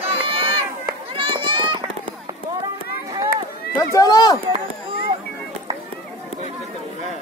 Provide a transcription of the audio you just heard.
चल चलो।